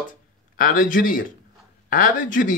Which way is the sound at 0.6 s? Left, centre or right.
Left.